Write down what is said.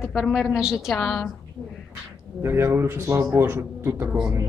Тепер мирне життя. Я говорю, що слава Богу, що тут такого немає.